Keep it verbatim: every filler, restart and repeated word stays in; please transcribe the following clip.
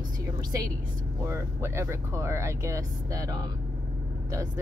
To your Mercedes or whatever car, I guess, that um does this.